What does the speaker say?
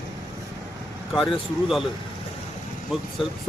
कार्य सुरू झालं. मग.